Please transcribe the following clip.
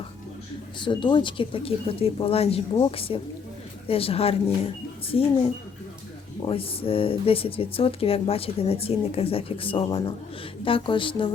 Судочки такі по типу ланчбоксів, теж гарні ціни. Ось 10%, як бачите, на цінниках зафіксовано. Також.